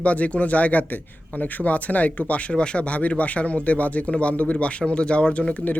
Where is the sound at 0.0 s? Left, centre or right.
Left.